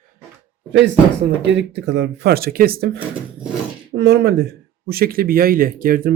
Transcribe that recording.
Rezistanstan da gerektiği kadar bir parça kestim. Normalde bu şekilde bir yay ile gerdirme.